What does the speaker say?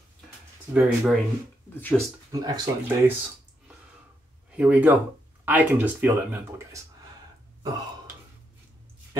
It's very, very, it's just an excellent base. Here we go. I can just feel that menthol, guys. Oh.